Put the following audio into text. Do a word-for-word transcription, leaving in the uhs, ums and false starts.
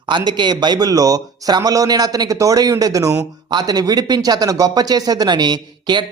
అందుకే బైబిల్లో శ్రమలో నేను అతనికి తోడై ఉండెదను, అతని విడిపించి అతను గొప్ప చేసేదనని కీర్తన.